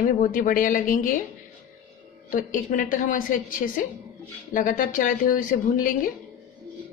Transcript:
में बहुत ही बढ़िया लगेंगे। तो 1 मिनट तक हम इसे अच्छे से लगातार चलाते हुए इसे भून लेंगे।